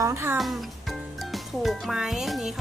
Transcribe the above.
องทำ ถูกไหมอันนี้